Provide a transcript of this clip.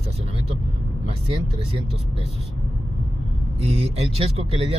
Estacionamiento, más 100, 300 pesos. Y el chesco que le di a